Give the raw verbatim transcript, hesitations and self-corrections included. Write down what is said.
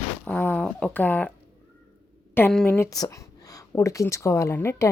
ఒక ten minutes ఉడికించుకోవాలండి. Ten.